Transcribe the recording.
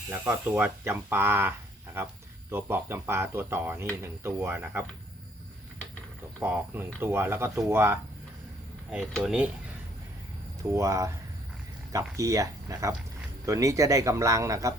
แล้วก็ตัวจำปานะครับ ตัวปอกจำปาตัวต่อนี่หนึ่งตัวนะครับ ตัวปอกหนึ่งตัวแล้วก็ตัว ไอ้ตัวนี้ ตัว กับเกียร์นะครับ ตัวนี้จะได้กำลังนะครับ